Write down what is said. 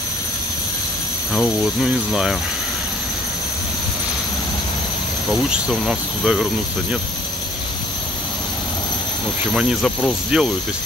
Вот, ну не знаю. Получится у нас туда вернуться, нет. В общем, они запрос сделают, если